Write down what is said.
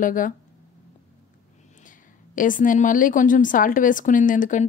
ఇలాగా. ఎస్, నేను మళ్ళీ కొంచెం సాల్ట్ వేసుకునింది ఎందుకంటే.